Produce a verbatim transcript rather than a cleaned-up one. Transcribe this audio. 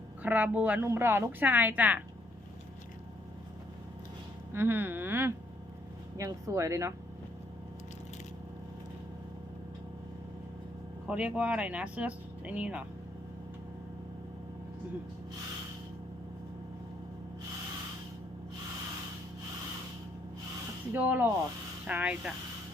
คราบัวหนุ่มหล่อลูกชายจ้ะ อือหือ ยังสวยเลยเนาะเขาเรียกว่าอะไรนะ เสื้อไอ้นี่เหรอ ทักซิโดหล่อใช่จ้ะ